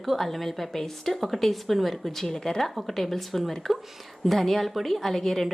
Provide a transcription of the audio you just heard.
అల్లం వెల్లిపాయ paste, 1 tea spoon వరకు జీలకర్ర, 1 టేబుల్ స్పూన్ వరకు ధనియాల పొడి, అలాగే 2